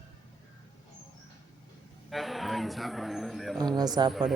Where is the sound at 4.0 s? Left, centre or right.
Centre.